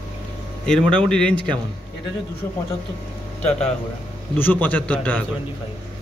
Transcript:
এর মোটামুটি রেঞ্জ কেমন? এটা হচ্ছে 275 টাকা করে। 275 টাকা করে। 275।